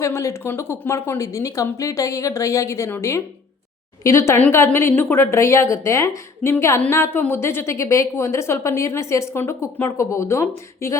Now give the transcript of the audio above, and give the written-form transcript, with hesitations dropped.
ಫ್ಲೇಮಲ್ಲಿ ಇಟ್ಕೊಂಡು ಕುಕ್ ಮಾಡ್ಕೊಂಡಿದ್ದೀನಿ. ಕಂಪ್ಲೀಟಾಗಿ ಈಗ ಡ್ರೈ ಆಗಿದೆ ನೋಡಿ. ಇದು ತಣ್ಣಗಾದ್ಮೇಲೆ ಇನ್ನೂ ಕೂಡ ಡ್ರೈ ಆಗುತ್ತೆ. ನಿಮಗೆ ಅನ್ನ ಅಥವಾ ಮುದ್ದೆ ಜೊತೆಗೆ ಬೇಕು ಅಂದರೆ ಸ್ವಲ್ಪ ನೀರನ್ನ ಸೇರಿಸ್ಕೊಂಡು ಕುಕ್ ಮಾಡ್ಕೋಬಹುದು. ಈಗ.